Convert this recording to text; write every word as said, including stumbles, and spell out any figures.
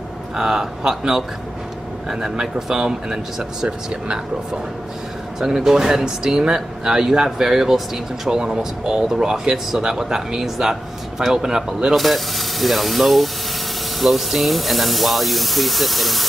Uh, hot milk, and then microfoam, and then just at the surface you get macrofoam. So I'm gonna go ahead and steam it. Uh, you have variable steam control on almost all the rockets, so that what that means that if I open it up a little bit, you get a low, low steam, and then while you increase it, it